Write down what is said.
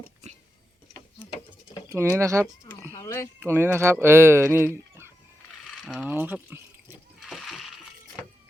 ตรงนี้นะครับ เอาเลย ตรงนี้นะครับ เออ นี่ เอาครับ